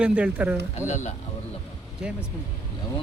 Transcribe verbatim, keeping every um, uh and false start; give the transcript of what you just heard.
ಅಂತ ಹೇಳ್ತಾರೆ. ಅಲ್ಲಲ್ಲ, ಅವರಲ್ಲ. J M S. ಯಾವ.